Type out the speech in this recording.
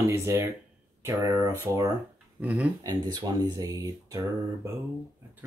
One is a Carrera 4, and this one is a turbo.